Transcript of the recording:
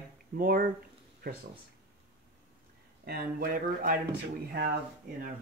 More crystals. And whatever items that we have in our